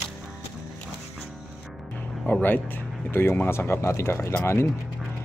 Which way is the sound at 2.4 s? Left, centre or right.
Left.